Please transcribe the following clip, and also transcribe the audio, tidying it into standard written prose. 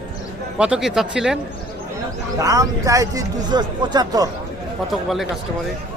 কত কি চাচ্ছিলেন? দাম চাইছি 275। কত বলে কাস্টমারে?